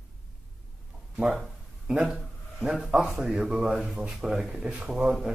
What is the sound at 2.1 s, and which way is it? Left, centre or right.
Speech, centre.